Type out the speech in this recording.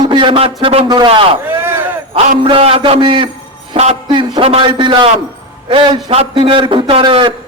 দিয়ে মারছে বন্ধুরা। আমরা আগামী 7 দিন সময় দিলাম, এই 7 দিনের ভিতরে।